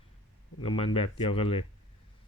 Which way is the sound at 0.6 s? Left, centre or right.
Centre.